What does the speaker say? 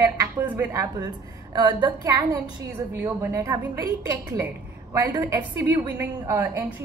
Apples with apples, the Cannes entries of Leo Burnett have been very tech-led, while the FCB winning entry